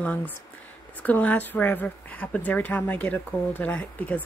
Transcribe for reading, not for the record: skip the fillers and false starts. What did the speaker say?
Lungs. It's gonna last forever. It happens every time I get a cold, because